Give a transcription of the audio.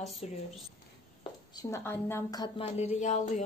Sürüyoruz. Şimdi annem katmerleri yağlıyor.